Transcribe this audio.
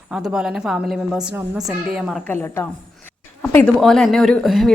അതുപോലെ തന്നെ ഫാമിലി മെമ്പേഴ്സിനും ഒന്ന് സെൻഡ് ചെയ്യാൻ മറക്കല്ല കേട്ടോ. അപ്പോൾ ഇതുപോലെ തന്നെ ഒരു